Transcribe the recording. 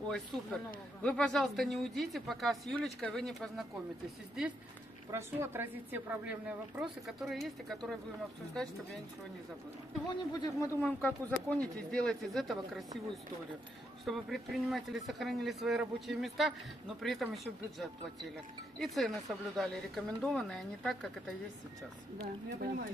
Ой, супер. Вы, пожалуйста, не уйдите, пока с Юлечкой вы не познакомитесь. И здесь прошу отразить те проблемные вопросы, которые есть и которые будем обсуждать, чтобы я ничего не забыла. Чего не будет, мы думаем, как узаконить и сделать из этого красивую историю, чтобы предприниматели сохранили свои рабочие места, но при этом еще в бюджет платили. И цены соблюдали рекомендованные, а не так, как это есть сейчас. Да, я понимаю.